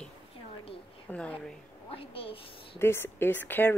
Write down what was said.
Lorry. Lorry. What's this? This is carriage.